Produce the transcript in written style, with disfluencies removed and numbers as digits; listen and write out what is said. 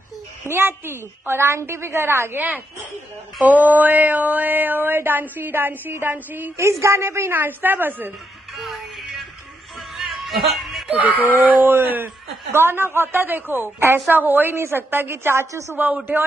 नहीं आती। और आंटी भी घर आ गए हैं। ओए ओए ओए, डांसी डांसी डांसी, इस गाने पे ही नाचता है बस। तो देखो ओए, गाना गाता है, देखो ऐसा हो ही नहीं सकता कि चाचू सुबह उठे और।